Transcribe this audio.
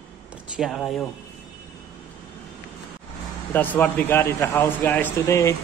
Tyrchiah ka yo. That's what we got in the house, guys, today.